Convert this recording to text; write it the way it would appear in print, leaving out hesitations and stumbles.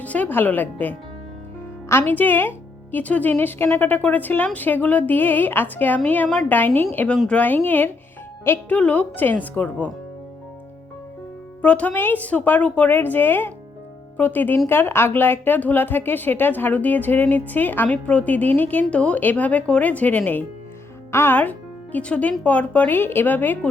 নিশ্চয়ই ভালো লাগবে। আমি যে কিছু জিনিস কেনাকাটা করেছিলাম সেগুলো দিয়েই আজকে আমি আমার ডাইনিং এবং ড্রয়িংয়ের একটু লুক চেঞ্জ করব। প্রথমেই সুপার উপরের যে প্রতিদিনকার আগলা একটা ধুলা থাকে সেটা ঝাড়ু দিয়ে ঝেড়ে নিচ্ছি। আমি প্রতিদিনই কিন্তু এভাবে করে ঝেড়ে নেই, আর কিছুদিন পরপরই এভাবে।